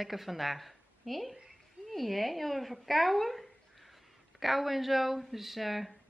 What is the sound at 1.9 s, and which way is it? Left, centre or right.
Speech, centre.